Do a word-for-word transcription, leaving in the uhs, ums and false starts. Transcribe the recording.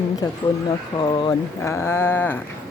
สกลนครค่ะ